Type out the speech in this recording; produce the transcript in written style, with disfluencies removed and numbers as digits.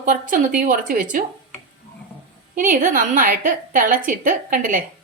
കുറച്ചൊന്ന് തീ കുറച്ച് വെച്ചു. ഇനി ഇത് നന്നായിട്ട് തിളച്ചിട്ട് കണ്ടില്ലേ,